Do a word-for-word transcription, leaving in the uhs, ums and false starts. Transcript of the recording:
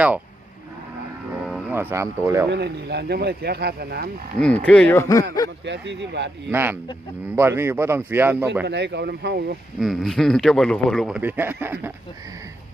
แล้ว โอ้งัวสามตัวแล้ว อยู่ในนี่ล่ะยังไม่เสียค่าสนาม อืมคืออยู่ มันเสียสี่สิบบาทอีก นั่นบ่นี่บ่ต้องเสียอันบ่ ขึ้น ไป มาไหนก็เอาน้ำเฮาอยู่ อืม เจ้าบ่รู้บ่รู้บ่ดี